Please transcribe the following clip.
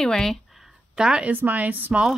Anyway, that is my small